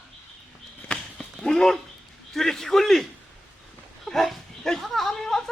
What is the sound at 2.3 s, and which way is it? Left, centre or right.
Speech, centre.